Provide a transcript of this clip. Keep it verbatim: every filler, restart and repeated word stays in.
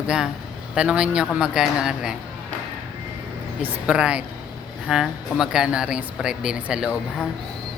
Ga, tanungin niyo kung magkano are. Sprite. Ha? Kung magkano aring Sprite din sa loob, ha?